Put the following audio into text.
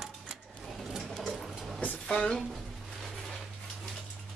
There's the foam.